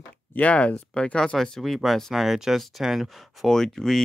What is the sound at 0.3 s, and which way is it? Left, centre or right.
Speech, left.